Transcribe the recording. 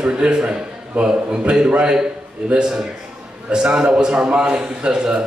Were different, but when played right, they listened. A sound that was harmonic because the